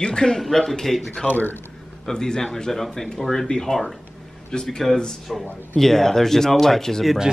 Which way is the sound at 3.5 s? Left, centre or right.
Left.